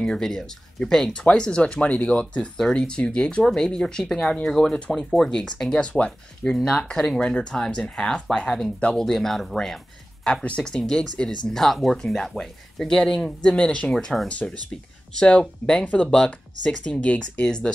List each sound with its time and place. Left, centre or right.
0.0 s speech: centre